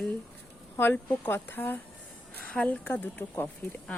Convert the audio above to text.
অল্প কথা, হালকা দুটো কফির।